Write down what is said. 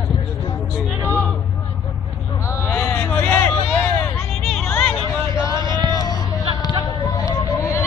Bien, bien. Dale, negro, dale.